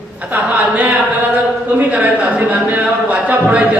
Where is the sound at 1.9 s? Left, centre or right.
Centre.